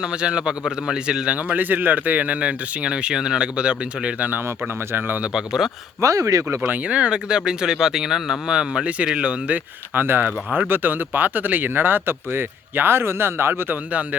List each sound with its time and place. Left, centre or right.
0.0 s speech: centre
1.4 s speech: right
4.9 s speech: right
5.3 s speech: centre
6.0 s speech: right
6.8 s speech: right
9.9 s speech: right